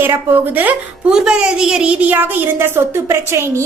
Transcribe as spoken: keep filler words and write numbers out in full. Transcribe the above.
போகுது. பூர்வ ரீதியாக இருந்த சொத்து பிரச்சனை.